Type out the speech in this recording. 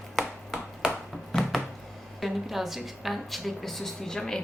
Yani birazcık ben çilekle süsleyeceğim.